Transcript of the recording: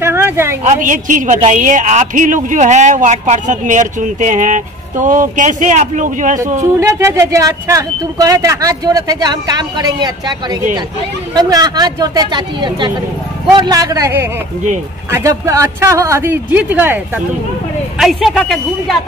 कहाँ जाएंगे? अब एक चीज बताइए, आप ही लोग जो है वार्ड पार्षद मेयर चुनते हैं, तो कैसे आप लोग जो है सो चुने थे जे अच्छा तुम कहे थे, हाथ जोड़े थे जे हम काम करेंगे, अच्छा करेंगे चाची, हम हाथ जोड़ते चाची अच्छा करेंगे, गोर लाग रहे हैं जी। और जब अच्छा हो अभी जीत गए तो तुम ऐसे करके घूम जाता।